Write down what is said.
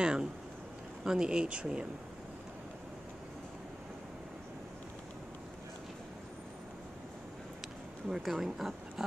Down on the atrium. We're going up,